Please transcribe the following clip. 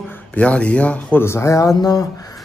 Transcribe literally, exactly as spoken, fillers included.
比亚迪呀，或者是埃安呐。